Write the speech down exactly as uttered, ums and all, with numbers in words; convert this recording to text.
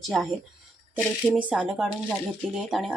आहेत. तर इथे मी सालं काढून घेतलेली आहेत आणि.